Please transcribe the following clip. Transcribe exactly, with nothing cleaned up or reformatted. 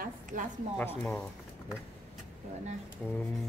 ลัสมอ รัสมอร์ เดี๋ยวนะ อืม